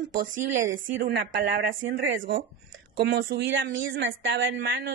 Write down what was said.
Imposible decir una palabra sin riesgo, como su vida misma estaba en manos.